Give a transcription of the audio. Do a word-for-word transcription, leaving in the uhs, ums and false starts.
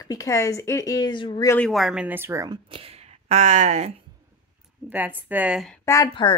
Because it is really warm in this room. Uh, that's the bad part.